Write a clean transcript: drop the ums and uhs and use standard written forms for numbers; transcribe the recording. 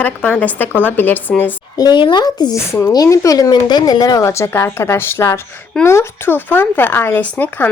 Bana destek olabilirsiniz. Leyla dizisinin yeni bölümünde neler olacak arkadaşlar? Nur, Tufan ve ailesini